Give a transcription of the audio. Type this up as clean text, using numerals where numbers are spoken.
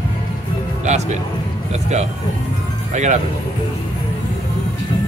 Last bit. Let's go. Make it happen.